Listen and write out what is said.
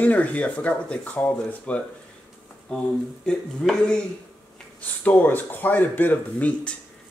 Here, I forgot what they call this, but it really stores quite a bit of the meat.